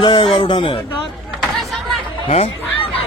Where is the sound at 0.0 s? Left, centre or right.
Left.